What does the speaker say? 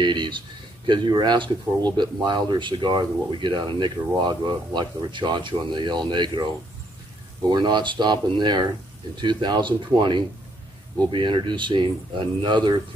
80s, because you were asking for a little bit milder cigar than what we get out of Nicaragua, like the Rechoncho and the El Negro. But we're not stopping there. In 2020, we'll be introducing another